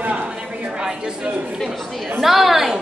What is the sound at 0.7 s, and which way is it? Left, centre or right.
Speech, centre.